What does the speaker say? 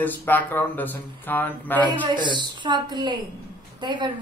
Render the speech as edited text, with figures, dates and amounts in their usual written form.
His background can't match. They were struggling. They were.